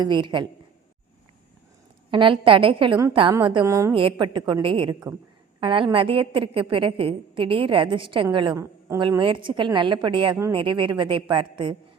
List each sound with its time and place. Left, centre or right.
0.0 s a woman's voice: centre
2.0 s a woman's voice: right